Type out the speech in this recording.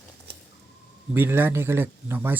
บินแล้วนี่ก็เรียกหน่อไม้